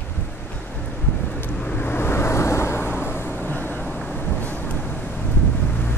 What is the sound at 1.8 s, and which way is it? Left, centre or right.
Vehicle, left.